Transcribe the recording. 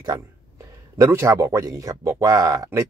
กัน ดนุชาบอกว่าอย่างนี้ครับบอกว่าใน